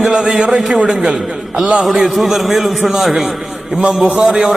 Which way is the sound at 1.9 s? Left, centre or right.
Centre.